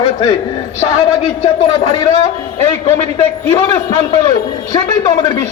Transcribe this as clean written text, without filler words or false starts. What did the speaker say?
হয়েছে। শাহবাগী চেতনাধারীরা এই কমিটিতে কিভাবে স্থান পেল সেটাই তো আমাদের।